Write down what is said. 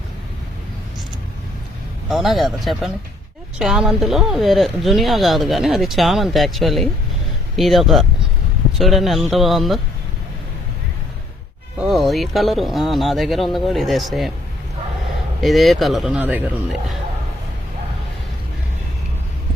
అవునా కదా చెప్పండి. చామంతిలో వేరే జునియా కాదు కానీ అది చామంతి యాక్చువల్లీ. ఇది ఒక చూడండి ఎంత బాగుందో. ఓ ఈ కలరు నా దగ్గర ఉంది కూడా, ఇదే సేమ్ ఇదే కలరు నా దగ్గర ఉంది.